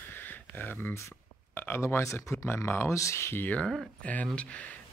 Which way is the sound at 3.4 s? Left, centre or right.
Centre.